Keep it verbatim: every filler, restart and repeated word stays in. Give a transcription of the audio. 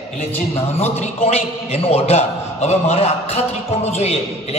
એટલે જે નાનો ત્રિકોણ એક એનું અઢાર. હવે મારે આખા ત્રિકોણનું જોઈએ એટલે.